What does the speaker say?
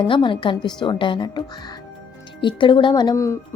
మనకు కనిపిస్తూ ఉంటాయి అన్నట్టు. ఇక్కడ కూడా మనం.